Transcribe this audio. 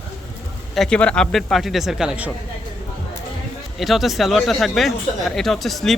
একেবারে update party ড্রেসের collection. এটা হচ্ছে সালোয়ারটা থাকবে, আর এটা হচ্ছে স্লিভ।